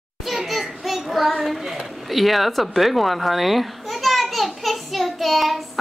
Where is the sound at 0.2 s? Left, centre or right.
Centre.